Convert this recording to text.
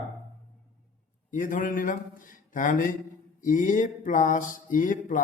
এ ধরে নিলাম। তাহলে এ প্লাস এ।